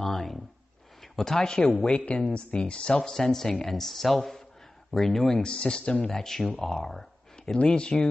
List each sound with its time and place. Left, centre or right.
0.0 s a sound: centre
1.0 s speech: centre
1.6 s a man's voice: left